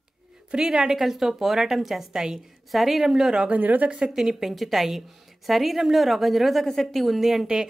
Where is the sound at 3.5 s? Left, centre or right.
Right.